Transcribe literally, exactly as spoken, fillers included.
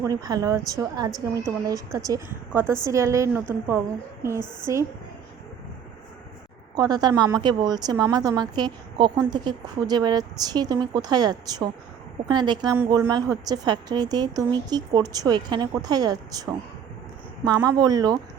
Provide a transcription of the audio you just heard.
করি ভালো আছো। আজকে আমি তোমাদের কাছে কথা সিরিয়ালের নতুন পর্ব নিয়ে এসেছি। কথা তার মামাকে বলছে, মামা তোমাকে কখন থেকে খুঁজে বেড়াচ্ছি, তুমি কোথায় যাচ্ছ? ওখানে দেখলাম গোলমাল হচ্ছে ফ্যাক্টরিতে, তুমি কি করছো এখানে, কোথায় যাচ্ছ? মামা বলল,